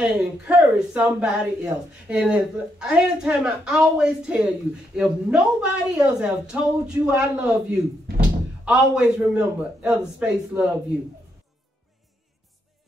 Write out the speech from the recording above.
And encourage somebody else. And if anytime I always tell you, if nobody else have told you I love you, always remember, Elder Space love you.